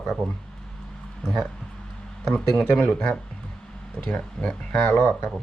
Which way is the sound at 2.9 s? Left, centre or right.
Centre.